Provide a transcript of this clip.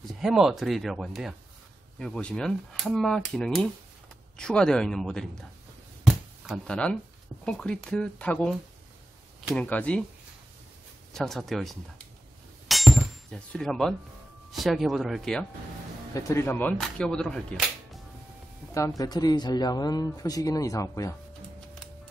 이제 해머 드릴이라고 하는데요. 여기 보시면 함마 기능이 추가되어 있는 모델입니다. 간단한 콘크리트 타공 기능까지 장착되어 있습니다. 자, 이제 수리를 한번 시작해 보도록 할게요. 배터리를 한번 끼워 보도록 할게요. 일단 배터리 잔량은 표시기는 이상 없고요.